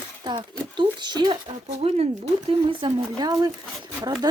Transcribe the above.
Так, і тут ще повинен бути, ми замовляли.